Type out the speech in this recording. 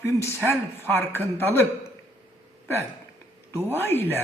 Takvimsel farkındalık ve dua ile.